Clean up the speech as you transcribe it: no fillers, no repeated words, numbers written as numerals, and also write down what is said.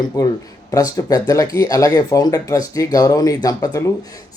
Temple trust పెద్దలకి, అలాగే founder trustee గౌరవనీయ దంపతులు.